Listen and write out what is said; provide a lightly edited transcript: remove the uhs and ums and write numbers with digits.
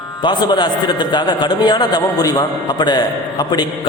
பாசுபத அஸ்திரத்திற்காக கடுமையான தவம் புரிவான். அப்படி.